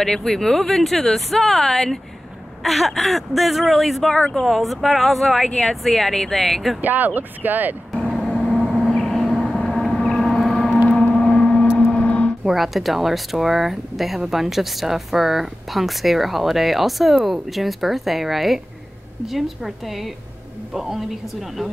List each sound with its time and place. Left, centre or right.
0.0 s speech: centre
6.8 s speech: right
8.2 s vehicle: centre
9.9 s a sound: centre
10.9 s gong: left
11.2 s gong: centre
12.0 s a sound: left
12.4 s a woman's voice: centre